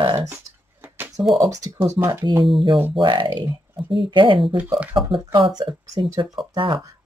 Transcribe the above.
First. So what obstacles might be in your way? And we've got a couple of cards that seem to have popped out.